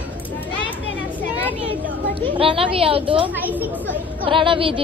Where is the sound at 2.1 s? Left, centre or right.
Centre.